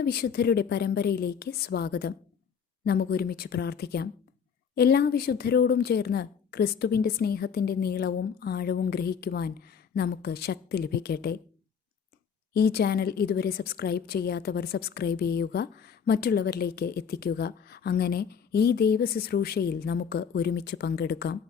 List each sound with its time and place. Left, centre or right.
0.0 s a woman's voice: left
12.5 s a woman's voice: left